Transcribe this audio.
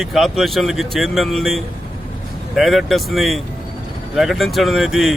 కార్పొరేషన్లకి చైర్మన్లని, డైరెక్టర్స్ని ప్రకటించడం అనేది.